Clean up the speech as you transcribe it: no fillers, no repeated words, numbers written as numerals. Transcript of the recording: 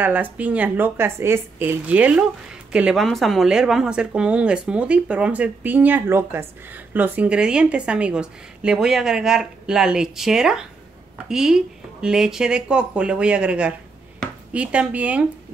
Las piñas locas es el hielo que le vamos a moler. Vamos a hacer como un smoothie, pero vamos a hacer piñas locas. Los ingredientes, amigos, le voy a agregar la lechera y leche de coco le voy a agregar. Y también